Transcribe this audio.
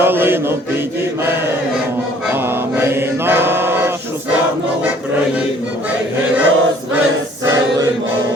Калину підіймемо, а ми нашу славну Україну гей, розвеселимо.